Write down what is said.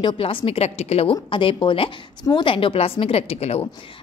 Endoplasmic റെക്റ്റിക്കുലവും അതേപോലെ smooth endoplasmic റെക്റ്റിക്കുലവും.